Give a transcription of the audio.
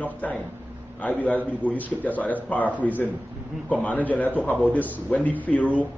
Of time. I will be going scripture, so I just paraphrasing. Commanding General talk about this when the Pharaoh.